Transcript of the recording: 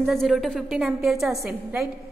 समजा 0 टू 15 अँपियरचा असेल, राईट?